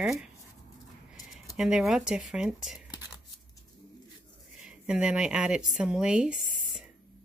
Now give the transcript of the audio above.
And they're all different. And then I added some lace.